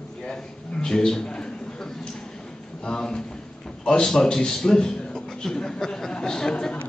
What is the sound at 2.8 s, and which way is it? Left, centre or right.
A man's voice, centre.